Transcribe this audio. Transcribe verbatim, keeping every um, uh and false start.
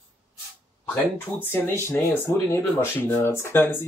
Brennen tut's hier nicht, nee, ist nur die Nebelmaschine als kleines